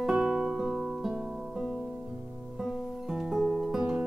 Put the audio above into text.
(no speech)